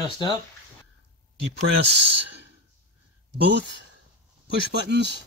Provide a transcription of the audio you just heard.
Pressed up. Depress both push buttons.